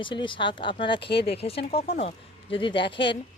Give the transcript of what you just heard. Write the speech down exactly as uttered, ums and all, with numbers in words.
মিশিলি শাক আপনারা খেয়ে দেখেছেন কখনো? যদি দেখেন।